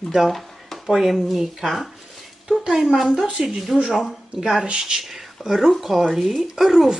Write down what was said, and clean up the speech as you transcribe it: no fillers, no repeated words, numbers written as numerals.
Do pojemnika. Tutaj mam dosyć dużą garść rukoli,